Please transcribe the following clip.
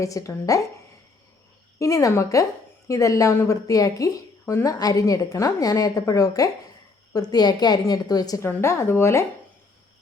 വെച്ചിട്ടുണ്ട്. ഇനി നമുക്ക് ഇതെല്ലാം ഒന്ന് വൃത്തിയാക്കി ഒന്ന് അരിഞ്ഞെടുക്കണം. ഞാൻ ഏത്തപ്പഴമൊക്കെ വൃത്തിയാക്കി അരിഞ്ഞെടുത്ത് വെച്ചിട്ടുണ്ട്. അതുപോലെ.